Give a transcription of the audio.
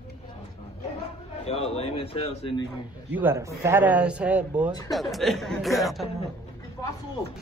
Y'all lame as hell sitting in here. You got a fat ass head, boy.